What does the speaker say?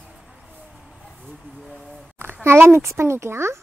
நல்லா மிக்ஸ் பண்ணிக்கலாம்.